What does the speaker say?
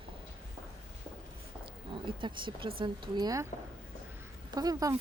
O, i tak się prezentuje. Powiem Wam.